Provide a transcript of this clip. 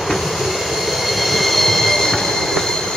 (no speech)